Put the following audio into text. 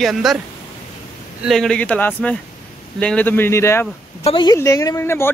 के अंदर लेंगड़े की तलाश में, लेंगड़े तो मिल नहीं रहे अब। तो भाई ये लेंगड़े मिलने बहुत।